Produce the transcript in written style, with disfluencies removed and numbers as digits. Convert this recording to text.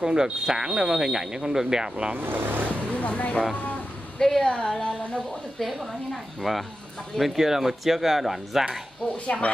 Không được sáng đâu mà hình ảnh nó không được đẹp lắm. Nhưng mà hôm nay Vâng. Đây là nó gỗ thực tế của nó như này. Vâng. Bên kia là một chiếc đoạn dài. Gỗ xe.